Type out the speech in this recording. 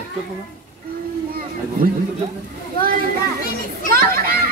చెప్పమ్మా.